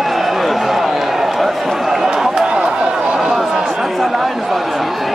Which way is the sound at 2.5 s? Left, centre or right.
Right.